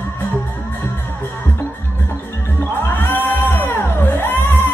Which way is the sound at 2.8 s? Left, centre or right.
Left.